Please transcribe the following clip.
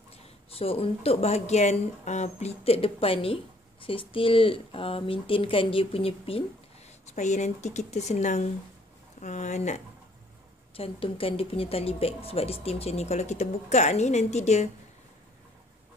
So untuk bahagian pleated depan ni, saya still maintainkan dia punya pin supaya nanti kita senang nak cantumkan dia punya tali bag sebab dia stay macam ni. Kalau kita buka ni nanti dia.